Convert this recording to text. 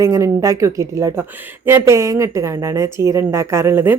ഇങ്ങനെ ഉണ്ടാക്കി നോക്കിയിട്ടില്ല കേട്ടോ. ഞാൻ തേങ്ങ ഇട്ട് കണ്ടാണ് ചീര ഉണ്ടാക്കാറുള്ളത്.